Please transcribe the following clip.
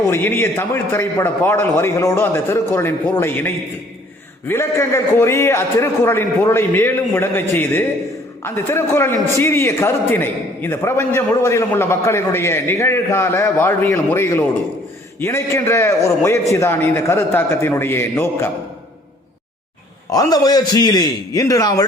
ஒரு இனிய தமிழ் திரைப்பட பாடல் வரிகளோடு அந்த திருக்குறளின் பொருளை இணைத்து விளக்கங்கள் கூறி அத்திருக்குறளின் பொருளை மேலும் விளங்கச் செய்து அந்த திருக்குறளின் சீரிய கருத்தினை இந்த பிரபஞ்சம் முழுவதிலும் உள்ள மக்களினுடைய நிகழ்கால வாழ்வியல் முறைகளோடு இணைக்கின்ற ஒரு முயற்சி தான் இந்த கருத்தாக்கத்தினுடைய நோக்கம். அந்த முயற்சியிலே இன்று நாம்